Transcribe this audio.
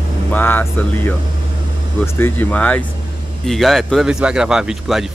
Massa ali, ó. Gostei demais. E galera, toda vez que vai gravar vídeo por lá de